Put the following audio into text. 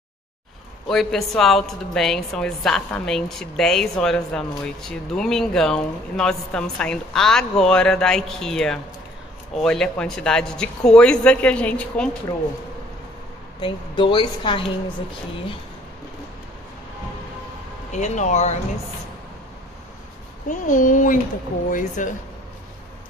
Oi pessoal, tudo bem? São exatamente 10 horas da noite, domingão, e nós estamos saindo agora da IKEA. Olha a quantidade de coisa que a gente comprou. Tem dois carrinhos aqui, enormes, com muita coisa.